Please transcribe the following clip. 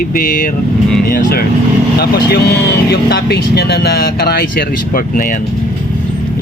Liver. Ayan, sir. Tapos yung toppings niya na karahay, sir, is pork na yan.